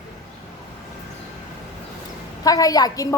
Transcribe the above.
ถ้าใครอยากกิน